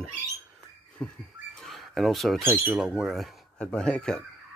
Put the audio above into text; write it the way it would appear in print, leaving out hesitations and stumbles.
And also I'll take you along where I had my haircut.